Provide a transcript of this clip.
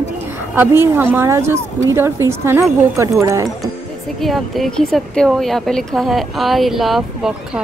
अभी हमारा जो स्क्वीड और फिश था ना वो कट हो रहा है। जैसे कि आप देख ही सकते हो यहाँ पे लिखा है I love Bakkhali.